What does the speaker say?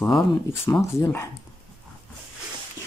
صغار من x max ديال الحمض.